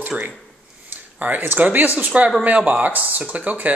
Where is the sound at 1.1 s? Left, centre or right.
Right.